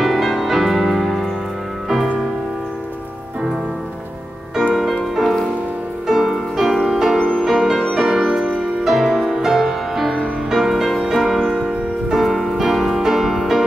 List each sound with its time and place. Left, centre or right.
0.0 s music: centre
5.1 s music: centre
7.2 s music: left
7.4 s music: centre